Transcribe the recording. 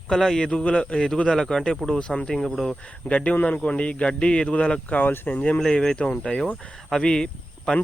మొక్కల ఎదుగుదలకు అంటే ఇప్పుడు సంథింగ్ ఇప్పుడు గడ్డి ఉందనుకోండి, గడ్డి ఎదుగుదలకు కావాల్సిన ఎంజైమ్లు ఏవైతే ఉంటాయో అవి పని.